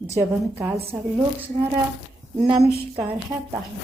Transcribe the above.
जवन काल सब लोक सवारा, नमस्कार है ताहि